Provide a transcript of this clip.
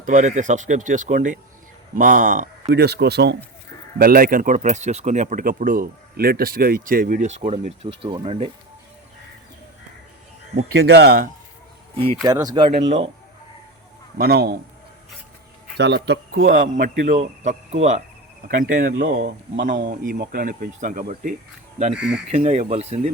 వారైతే సబ్స్క్రైబ్ చేసుకోండి. మా వీడియోస్ కోసం బెల్ ఐకాన్ కూడా ప్రెస్ చేసుకొని ఎప్పటికప్పుడు లేటెస్ట్గా ఇచ్చే వీడియోస్ కూడా మీరు చూస్తూ ఉండండి. ముఖ్యంగా ఈ టెర్రస్ గార్డెన్లో మనం చాలా తక్కువ మట్టిలో, తక్కువ కంటైనర్లో మనం ఈ మొక్కలని పెంచుతాం కాబట్టి దానికి ముఖ్యంగా ఇవ్వాల్సింది.